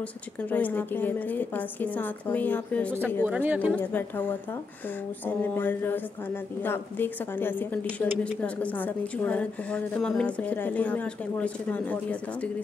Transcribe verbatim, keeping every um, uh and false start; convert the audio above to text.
सा chicken rice लेके गए थे। पास के साथ में यहाँ पे उसका कोरा नहीं रखा ना बैठा हुआ था, तो उसे हमने और खाना दिया। आप देख सकते हैं ऐसी कंडीशन में उसने उसका साथ नहीं छोड़ा है। बहुत। तो मम्मी ने सबसे पहले यहाँ पे उसको थोड़ा सा खाना दिया था। डिग्री।